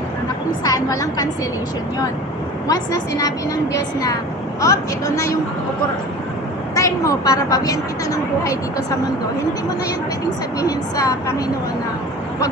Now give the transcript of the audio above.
Na kung saan walang cancellation yon. Once na sinabi ng Diyos na, oh, ito na yung time mo para bawian kita ng buhay dito sa mundo, hindi mo na yan pwedeng sabihin sa Panginoon na wag.